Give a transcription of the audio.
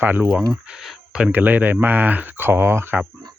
ฟ้าหลวง เพิ่นก็เลยได้มาขอครับ